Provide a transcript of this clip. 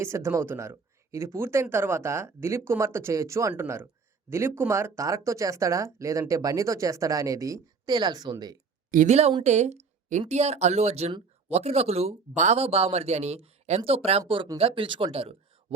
సిద్ధమవుతున్నారు. ఇది పూర్తయిన తర్వాత దిలీప్ కుమార్తో చేయొచ్చు అంటున్నారు. దిలీప్ కుమార్ తారక్తో చేస్తాడా లేదంటే బన్నీతో చేస్తాడా అనేది తేలాల్సి ఉంది. ఇదిలా ఉంటే ఎన్టీఆర్, అల్లు అర్జున్ ఒకరికొకరు బావ బావమరిది అని ఎంతో ప్రేమపూర్వకంగా పిలుచుకుంటారు.